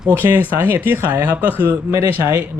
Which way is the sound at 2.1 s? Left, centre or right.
Right.